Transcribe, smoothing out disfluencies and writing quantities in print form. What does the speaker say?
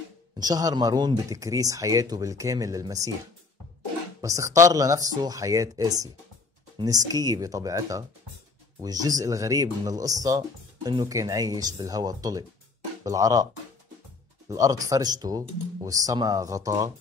انشهر مارون بتكريس حياته بالكامل للمسيح، بس اختار لنفسه حياة قاسية نسكية بطبيعتها. والجزء الغريب من القصة إنه كان عايش بالهوى الطلق، بالعراء، الأرض فرشته والسما غطاه.